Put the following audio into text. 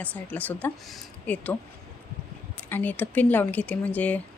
साईडलासुद्धा येतो. आणि इथं पिन लावून घेते म्हणजे.